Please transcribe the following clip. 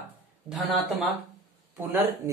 धनात्मक पुनर्निर्माण।